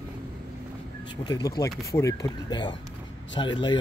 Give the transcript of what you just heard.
That's what they look like before they put them down. That's how they lay.